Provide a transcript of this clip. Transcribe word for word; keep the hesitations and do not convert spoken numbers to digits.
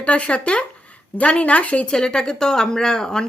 সাথে জানি না, সেই ছেলেটাকে তো আমরা অন।